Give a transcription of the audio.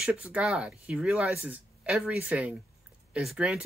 Worships God. He realizes everything is granted.